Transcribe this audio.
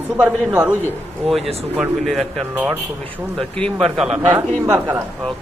Super মিলির নর, ওই যে। ওই যে সুপার মিলির একটা নর, খুবই সুন্দর, ক্রিমবার কালার না? হ্যাঁ, ক্রিমবার কালার।